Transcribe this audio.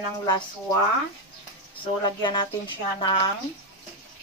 Ng laswa. So, lagyan natin siya ng